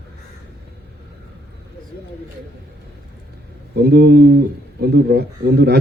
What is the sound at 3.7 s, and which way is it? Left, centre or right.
A man's voice, right.